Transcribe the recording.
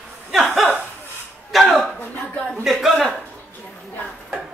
Galo. Ndekona.